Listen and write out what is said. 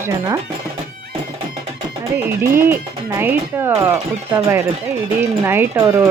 ಜನ. ಅಂದರೆ ಇಡೀ ನೈಟ್ ಉತ್ಸವ ಇರುತ್ತೆ, ಇಡೀ ನೈಟ್ ಅವರು.